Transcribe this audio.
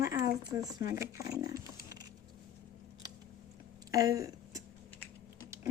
As this mega now.